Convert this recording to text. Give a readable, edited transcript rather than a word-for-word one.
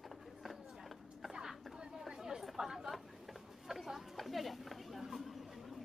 谢谢。